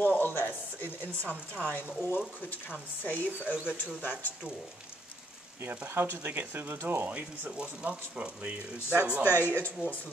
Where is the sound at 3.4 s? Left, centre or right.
Right.